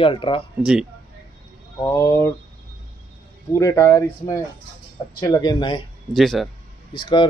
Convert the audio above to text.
Ultra. जी। और पूरे tyre इसमें अच्छे लगे नए। जी सर। इसका।